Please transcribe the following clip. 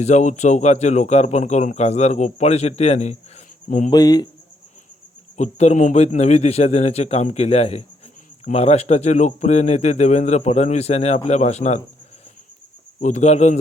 जिजाऊ चौकाचे लोकार्पण करून खासदार गोपाळ शेट्टी यांनी उत्तर मुंबईत नवी दिशा देण्याचे काम केले आहे. महाराष्ट्राचे लोकप्रिय नेते देवेंद्र फडणवीस यांनी आपल्या भाषणात उद्घाटन.